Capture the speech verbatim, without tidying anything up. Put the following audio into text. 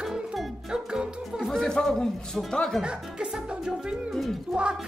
Canto, eu canto. E você fala com sotaque? É, porque sabe de onde eu vim? Hum. Do Acre.